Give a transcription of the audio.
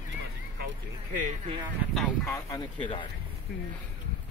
头前客厅啊，灶跤按呢起来。嗯。